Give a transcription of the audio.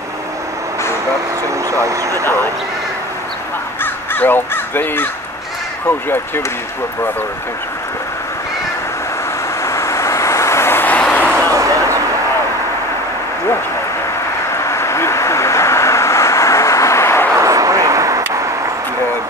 They're about the same size as crow. Well, Crow's activity is what brought our attention to it. Yeah. Spring, you had